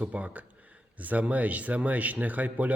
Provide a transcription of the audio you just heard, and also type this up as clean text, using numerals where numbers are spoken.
Собак. За меч, за меч, нехай поля.